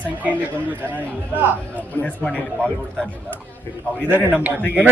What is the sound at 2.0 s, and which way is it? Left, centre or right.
Speech, centre.